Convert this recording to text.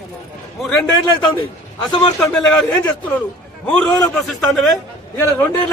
2 ఏళ్ళు అవుతుంది. అసమర్థ ఎమ్మెల్యే గారు ఏం చేస్తున్నారు? 3 రోజులు బస్సు ఇస్తానవే, ఇలా 2 ఏళ్ళు.